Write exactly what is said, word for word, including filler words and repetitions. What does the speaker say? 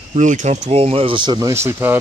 Really comfortable, and as I said, nicely padded.